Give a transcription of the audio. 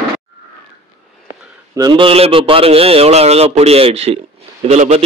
நண்பர்களே, இப்போ பாருங்கள் எவ்வளோ அழகாக பொடி ஆயிடுச்சு. இதில்.